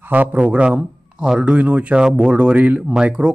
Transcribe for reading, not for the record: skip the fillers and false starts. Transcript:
हा programme आर्डुइनोच्या बोर्डवरील micro.